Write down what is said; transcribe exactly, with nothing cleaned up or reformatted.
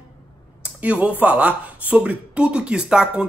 E vou falar sobre tudo que está acontecendo.